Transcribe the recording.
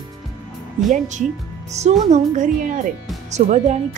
यांची सून होऊन घरी येणार आहे. सुभद्रा आणि.